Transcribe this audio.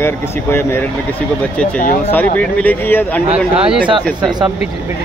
अगर किसी को या मेरठ में किसी को बच्चे चाहिए हो, सारी ब्रीड मिलेगी या अंडुल? हाँ जी, सब।